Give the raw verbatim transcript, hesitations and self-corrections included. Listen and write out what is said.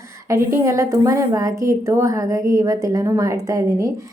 Editing ಎಲ್ಲ ತುಂಬಾ ಬಾಕಿ ಇತ್ತು, ಹಾಗಾಗಿ ಇವತ್ತೆಲ್ಲನೂ ಮಾಡ್ತಾಯಿದ್ದೀನಿ.